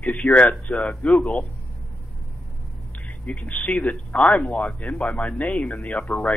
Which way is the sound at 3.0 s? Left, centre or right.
Left.